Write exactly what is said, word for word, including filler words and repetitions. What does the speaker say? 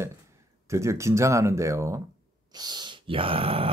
드디어 긴장하는데요. 야.